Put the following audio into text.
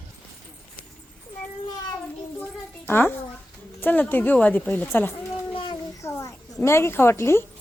हा, चल ना, ते घेऊ आधी पहिलं. चला. मॅगी खावाटली.